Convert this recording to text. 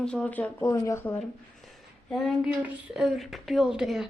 Olacak oyuncaklarım. Hemen gidiyoruz öbür bir odaya.